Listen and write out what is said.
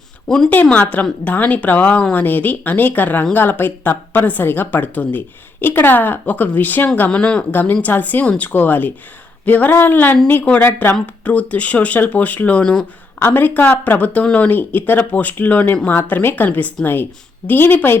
ఉంటే మాత్రం దాని ప్రభావం అనేది అనేక రంగాలపై తప్పనిసరిగా పడుతుంది. ఇక్కడ ఒక విషయం గమనించాల్సి ఉంచుకోవాలి. వివరాలన్నీ కూడా Trump truth social పోస్టులోను, అమెరికా ప్రభుత్వంలోని ఇతర పోస్టుల్లోనే మాత్రమే కనిపిస్తున్నాయి. దీనిపై